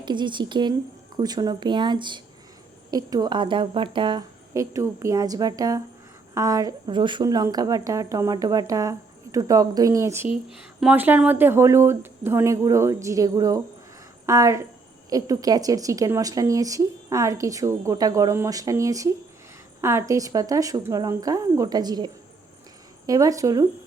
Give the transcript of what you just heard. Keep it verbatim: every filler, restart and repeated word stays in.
KG chicken, কুচনো পেঁয়াজ, একটু আদা বাটা, একটু পেঁয়াজ বাটা আর রসুন লঙ্কা বাটা, টমেটো বাটা, একটু টক দই নিয়েছি। মশলার মধ্যে হলুদ, ধনে গুঁড়ো, জিরে গুঁড়ো আর একটু ক্যাচের চিকেন মশলা নিয়েছি, আর কিছু গোটা গরম মশলা নিয়েছি, আর তেজপাতা, শুকনো লঙ্কা, গোটা জিরে। এবার চলুন।